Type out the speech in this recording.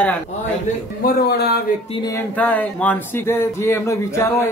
હા, એટલે ઉંમરવાળા વ્યક્તિને એમ થાય માનસિક જે એમનો વિચાર હોય.